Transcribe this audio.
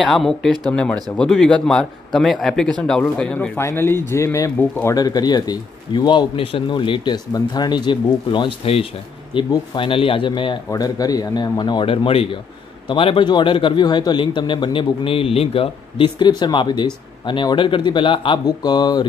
આ mock test તમને મળશે. વધુ વિગતવાર તમે એપ્લિકેશન ડાઉનલોડ કરીને. ફાઇનલી જે મેં બુક ઓર્ડર કરી હતી, યુવા ઉપનિષદનું લેટેસ્ટ બંધારણની જે બુક લોન્ચ થઈ છે, એ બુક ફાઇનલી આજે મેં ઓર્ડર કરી અને મને ઓર્ડર મળી ગયો. તમારે પણ જો ઓર્ડર કરવી હોય તો લિંક તમને બંને બુકની લિંક ડિસ્ક્રિપ્શનમાં આપી દઈશ. અને ઓર્ડર કરતી પહેલાં આ બુક.